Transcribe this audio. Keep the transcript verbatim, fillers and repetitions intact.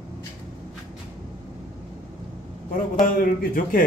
그리고 이렇게 좋게.